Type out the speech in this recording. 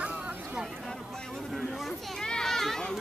Let's go. Play a little bit more.